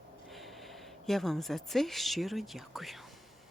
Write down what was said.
Я вам за це щиро дякую.